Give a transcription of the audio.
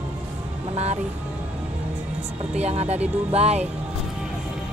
Menari seperti yang ada di Dubai.